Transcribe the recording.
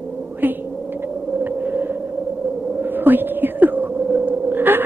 Wait for you.